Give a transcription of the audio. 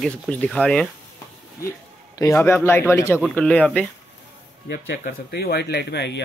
ये सब कुछ दिखा रहे हैं। तो यहाँ पे आप लाइट वाली चेकआउट कर लो, यहाँ पे ये आप चेक कर सकते हो, ये व्हाइट लाइट में आएगी।